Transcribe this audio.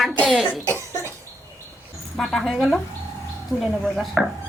বাটা হয়ে গেল, তুলে নেবো এবার।